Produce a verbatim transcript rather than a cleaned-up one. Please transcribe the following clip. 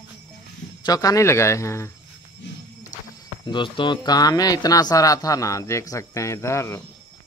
चौका नहीं लगाए हैं दोस्तों, काम है इतना सारा था ना, देख सकते हैं इधर।